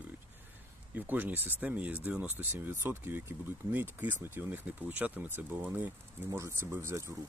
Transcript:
І в кожній системі є 97%, які будуть нить, киснуть, і у них не получатиметься, бо вони не можуть себе взяти в руки.